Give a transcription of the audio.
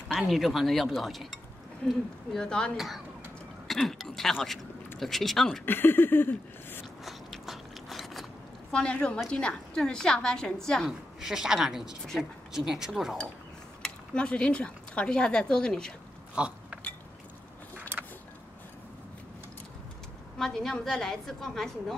那你这房子要不多少钱？有道理。太好吃了，都吃香了。放点肉末进来，真是下饭神器啊！嗯，是下饭神器。今天吃多少？妈使劲吃，好吃下次再做给你吃。好。妈，今天我们再来一次光盘行动。